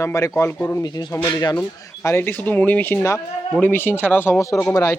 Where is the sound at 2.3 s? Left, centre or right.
Left.